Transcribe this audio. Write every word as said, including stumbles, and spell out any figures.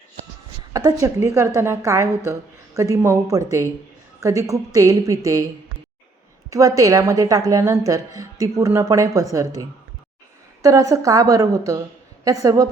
आता चकली करताना काय होतं, कधी मऊ पडते, कधी खूप तेल पिते किंवा तेलामध्ये टाकल्यानंतर ती पूर्णपणे पसरते. तर असं का बरं होतं? या सर्व.